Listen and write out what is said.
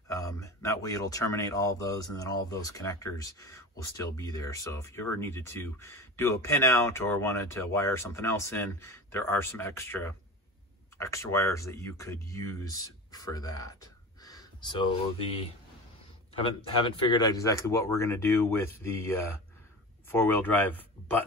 That way it'll terminate all of those, and then all of those connectors will still be there. So if you ever needed to do a pin out or wanted to wire something else in, there are some extra wires that you could use for that. So the haven't figured out exactly what we're going to do with the four-wheel drive button.